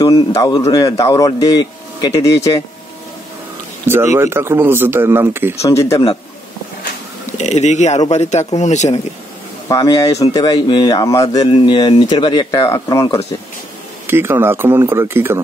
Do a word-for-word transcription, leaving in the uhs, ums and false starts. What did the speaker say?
দাও দাও রড দিয়ে কেটে দিয়েছে। যার বাড়িতে আক্রমণ করছে তার নাম কি? সঞ্জিত দেবনাথ। এদিকে কি আরো বাড়িতে আক্রমণ হয়েছে নাকি? আমি শুনতে পাই আমাদের নিচের বাড়ি একটা আক্রমণ করেছে। কি কারণে আক্রমণ করার কি কারণ?